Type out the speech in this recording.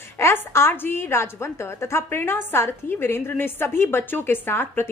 SRG Rajwant तथा प्रेरणा सारथी वीरेंद्र ने सभी बच्चों के साथ प्रति।